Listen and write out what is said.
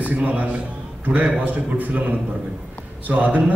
Cinema ನಾನು today watch good film ಅನ್ನೋದು ಬರಬೇಕು. ಸೊ ಅದನ್ನು.